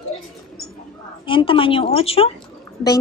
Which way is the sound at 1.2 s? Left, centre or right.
Centre.